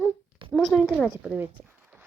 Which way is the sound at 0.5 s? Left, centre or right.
Centre.